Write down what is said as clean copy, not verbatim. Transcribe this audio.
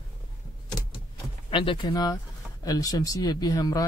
عندك هنا الشمسية بها مراية.